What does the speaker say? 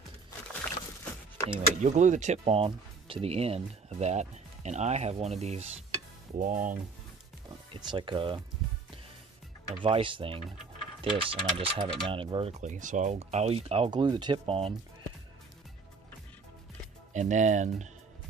Anyway, you'll glue the tip on to the end of that, and I have one of these long, it's like a vise thing, this, and I just have it mounted vertically. So I'll glue the tip on, and then